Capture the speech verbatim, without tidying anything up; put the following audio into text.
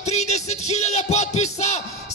trideset hiljada potpisa.